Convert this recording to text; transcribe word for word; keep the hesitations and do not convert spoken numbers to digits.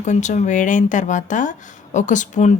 కొంచెం వేడైన తర్వాత ఒక స్పూన్.